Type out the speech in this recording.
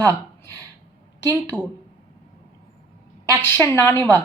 কিন্তু অ্যাকশন না নেওয়া।